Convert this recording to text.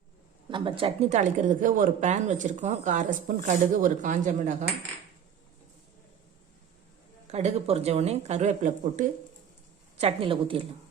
நம்ம சட்னி தாளிக்கிறதுக்கு ஒரு பேன் வச்சுருக்கோம். அரை ஸ்பூன் கடுகு, ஒரு காஞ்ச மிளகாய். கடுகு பொரிஞ்ச உடனே கருவேப்பிலை போட்டு சட்னியில் ஊற்றிடலாம்.